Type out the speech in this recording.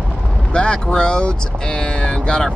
Back roads and got our